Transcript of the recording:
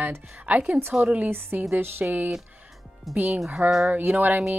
And I can totally see this shade being her, you know what I mean?